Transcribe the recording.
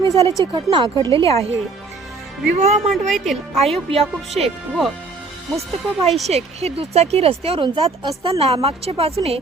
झाल्याची घटना घडलेली आहे. विवाह मांडवा येथील आयुब याकूब शेख व मुस्तफाभाई शेख हे दुचाकी रस्त्यावरून जात असताना मागच्या बाजूने.